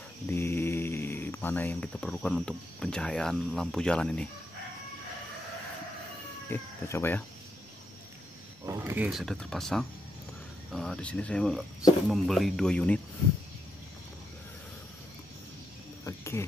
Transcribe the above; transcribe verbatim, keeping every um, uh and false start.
di mana yang kita perlukan untuk pencahayaan lampu jalan ini. Oke, kita coba ya. Oke, sudah terpasang. Uh, di sini saya, saya membeli dua unit. Oke.